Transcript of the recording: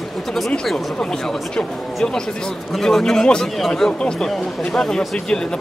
У тебя сколько их уже поменялось? Причем дело в том, что здесь дело не в Мосинке, а дело в том, что ребята на пределе, на